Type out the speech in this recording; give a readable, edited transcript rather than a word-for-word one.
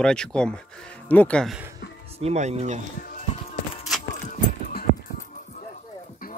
Дурачком. Ну-ка, снимай меня.